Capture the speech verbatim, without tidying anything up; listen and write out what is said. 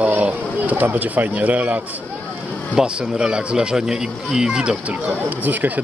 O, to tam będzie fajnie, relaks, basen, relaks, leżenie i, i widok tylko. Zuśka się